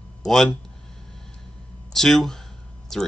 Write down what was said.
1, 2, 3.